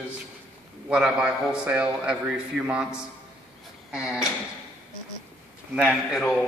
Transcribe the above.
Is what I buy wholesale every few months, and then it'll